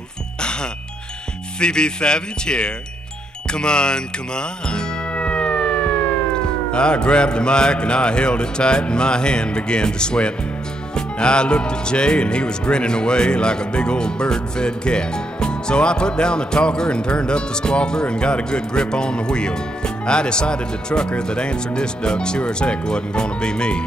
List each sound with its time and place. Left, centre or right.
1.6 s speech: left
3.5 s music: left
6.7 s speech: left